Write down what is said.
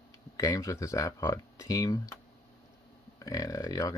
Games with his iPod team. And y'all can